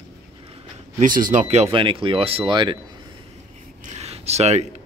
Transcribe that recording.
This is not galvanically isolated. So